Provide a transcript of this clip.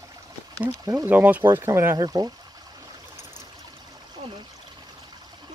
Well, it was almost worth coming out here for. Almost.